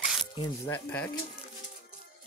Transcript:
Ends that pack.